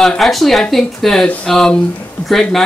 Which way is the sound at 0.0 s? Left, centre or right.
Centre.